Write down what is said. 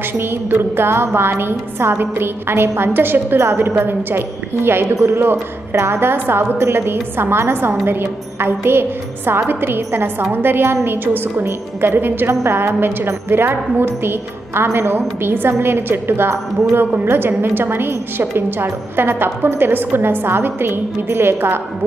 లక్ష్మి, దుర్గా, వాణి, సావిత్రి అనే పంచశక్తులు ఆవిర్భవించాయి. ఈ ఐదుగురిలో రాధా సావిత్రులది సమాన సౌందర్యం. అయితే సావిత్రి తన సౌందర్యాన్ని చూసుకుని గర్వించడం ప్రారంభించడం విరాట్ మూర్తి ఆమెను బీజం లేని చెట్టుగా భూలోకంలో జన్మించమని శపించాడు. తన తప్పును తెలుసుకున్న సావిత్రి విధిలేక